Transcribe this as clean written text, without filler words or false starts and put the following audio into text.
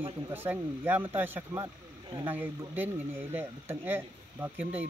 Kum ka seng ïa mynta shakhmat ngin nang ïai bud dien, ngin ïai leh bteng eh ba kim dei.